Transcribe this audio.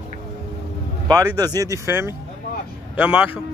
Paridazinha de fêmea. É macho. É macho?